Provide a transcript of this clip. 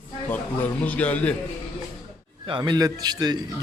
Tatlılarımız geldi. Ya millet işte.